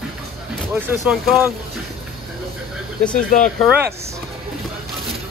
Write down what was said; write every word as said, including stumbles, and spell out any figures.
What's this one called? This is the Caress.